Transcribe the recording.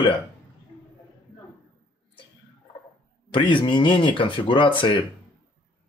При изменении конфигурации.